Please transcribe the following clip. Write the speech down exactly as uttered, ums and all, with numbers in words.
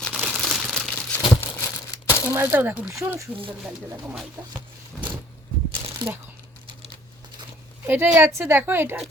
এই মালটাও দেখো, ভীষণ সুন্দর লাগছে। দেখো মালটা, দেখো, এটা যাচ্ছে, দেখো এটা।